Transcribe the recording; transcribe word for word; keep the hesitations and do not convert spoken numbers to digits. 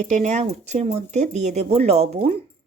কেটে নেওয়া উচ্ছের মধ্যে দিয়ে দেব লবণ।